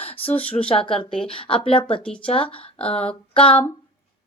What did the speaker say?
शुश्रूषा करते, आपल्या पतीच्या काम.